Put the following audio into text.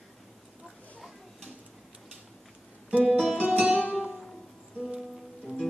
(no speech)